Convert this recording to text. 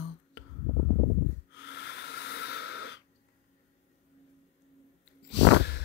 (no speech)